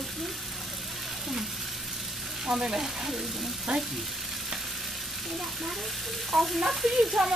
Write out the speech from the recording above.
I don't think they have batteries in them. Thank you. Austin, that's for you, Thomas.